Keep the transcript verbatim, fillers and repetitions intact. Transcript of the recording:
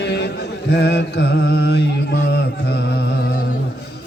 ঠেকাই মাথা।